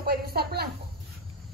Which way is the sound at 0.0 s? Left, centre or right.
Right.